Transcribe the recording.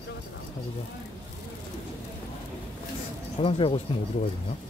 가보자. 화장실 가고 싶으면 어디로 가야 되냐?